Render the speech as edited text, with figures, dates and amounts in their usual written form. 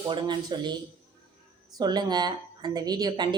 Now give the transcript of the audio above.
போடுங்கன்னு சொல்லி சொல்லுங்கள். அந்த வீடியோ.